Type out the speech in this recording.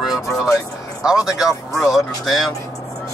Real, bro. Like, I don't think y'all for real understand.